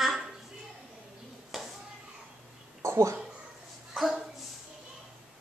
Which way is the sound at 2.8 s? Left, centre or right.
Right.